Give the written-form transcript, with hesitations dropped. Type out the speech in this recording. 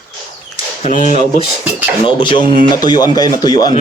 Anong naubos? Naubos yung natuyuan kayo, natuyuan.